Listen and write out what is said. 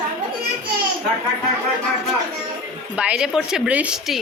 বাইরে পড়ছে বৃষ্টি।